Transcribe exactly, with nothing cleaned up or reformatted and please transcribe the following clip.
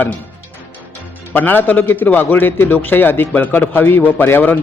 पन्हाळा तालुक्यातील वाघुर्डे येथे लोकशाही अधिक बळकट व्हावी व पर्यावरण.